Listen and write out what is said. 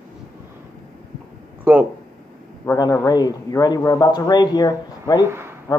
So, we're gonna raid. You ready? We're about to raid here. Ready? We're